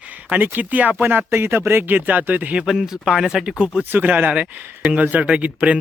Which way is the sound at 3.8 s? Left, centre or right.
Right.